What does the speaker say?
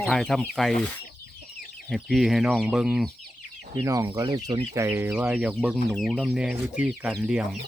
ถ่ายทำไก่ให้พี่ให้น้องเบิง พี่น้องก็เลยสนใจว่าอยากเบิงหนูนำแน่วิธีการเลี้ยง